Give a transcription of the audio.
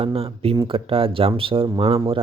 ભીમકટા, જામસર, માણામોરા.